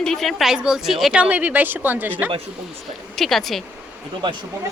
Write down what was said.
Different price বলছি। এটাও maybe 2250 না? 2250 টাকা। ঠিক আছে। এটা 2250।